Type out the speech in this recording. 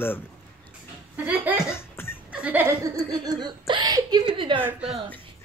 Love it. Give me the darn phone.